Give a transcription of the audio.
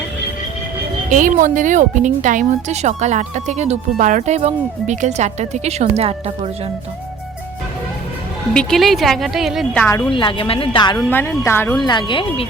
এই মন্দিরের opening time হচ্ছে সকাল 8টা থেকে দুপুর 12টা এবং বিকেল 4টা থেকে সন্ধ্যে 8টা পর্যন্ত। বিকেলে এই জায়গাটা এলে দারুণ লাগে, মানে দারুণ মানে দারুণ লাগে।